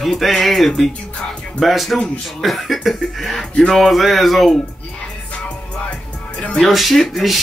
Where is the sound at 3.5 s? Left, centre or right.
Centre.